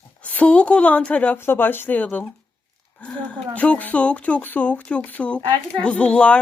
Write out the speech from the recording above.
Soğuk olan tarafla başlayalım. Soğuk olan. Çok soğuk, çok soğuk, çok soğuk. Arka tarafta Buzullar.